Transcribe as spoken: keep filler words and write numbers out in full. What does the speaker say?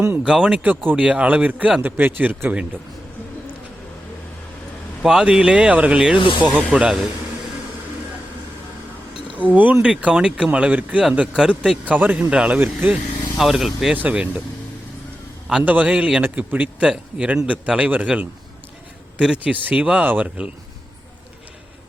கவனிக்கக்கூடிய அளவிற்கு அந்த பேச்சு இருக்க வேண்டும். பாதியிலே அவர்கள் எழுந்து போகக்கூடாது. ஊன்றி கவனிக்கும் அளவிற்கு, அந்த கருத்தை கவர்கின்ற அளவிற்கு அவர்கள் பேச வேண்டும். அந்த வகையில் எனக்கு பிடித்த இரண்டு தலைவர்கள் திருச்சி சிவா அவர்கள்.